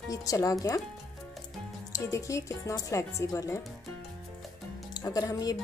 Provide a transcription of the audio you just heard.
ये चला गया। ये देखिए कितना फ्लेक्सिबल है। अगर हम ये